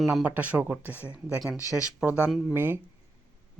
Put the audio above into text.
নাম্বারটা শো করতেছে। দেখেন, শেষ প্রদান মে।